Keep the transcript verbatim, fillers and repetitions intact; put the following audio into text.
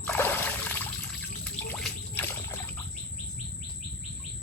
(no speech)